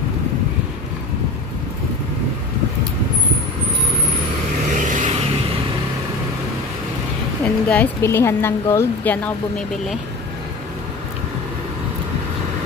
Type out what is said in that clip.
Yan guys, bilihan ng gold. Diyan ako bumibili.